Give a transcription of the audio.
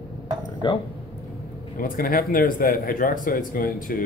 There we go. And what's going to happen there is that hydroxide is going to